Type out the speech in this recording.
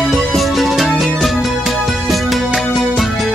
(no speech)